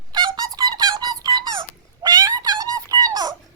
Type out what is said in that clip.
కలిపేసుకోండి, కలిపేసుకోండి, బాగా కలిపేసుకోండి.